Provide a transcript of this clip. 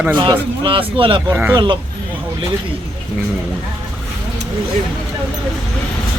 Flask പോലെ പുറത്ത് വെള്ളം, ഉള്ളിൽ തീ.